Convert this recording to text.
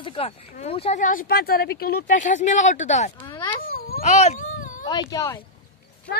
دُکان۔ وٕچھ حظ، یہِ حظ چھِ 50 رۄپیہِ کِلوٗ، پٮ۪ٹھٕ حظ مِلاوٹہٕ دار۔ اَہَن حظ۔ آ، آے کیٛاہ آے۔